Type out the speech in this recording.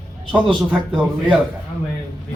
সদস্য থাকতে হবে ওই এলাকায়।